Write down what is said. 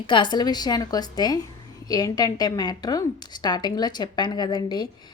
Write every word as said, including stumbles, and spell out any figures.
ఇక అసలు విషయానికి వస్తే ఏంటంటే మ్యాటరు, స్టార్టింగ్లో చెప్పాను కదండి.